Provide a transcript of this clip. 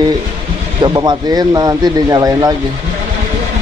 Coba matiin, nanti dinyalain lagi.